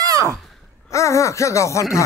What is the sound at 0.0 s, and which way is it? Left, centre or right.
Sigh, right.